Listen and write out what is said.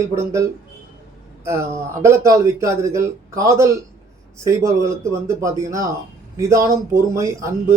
செயல்படுங்கள். அகலக்கால் வைக்காதீர்கள். காதல் செய்பவர்களுக்கு வந்து பார்த்தீங்கன்னா நிதானம், பொறுமை, அன்பு.